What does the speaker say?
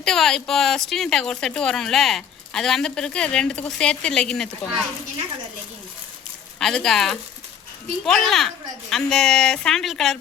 இப்போ ஸ்ரீனிதாக்கு ஒரு செட்டு வரும்ல, அது வந்த பிறகு ரெண்டுத்துக்கும் சேர்த்து லெகின் எடுத்துக்கோங்க. இதுக்கு என்ன கலர் லெகின்? அதுக்கா போடலாம், அந்த சாண்டில் கலர்.